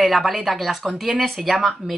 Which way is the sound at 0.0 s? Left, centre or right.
Centre.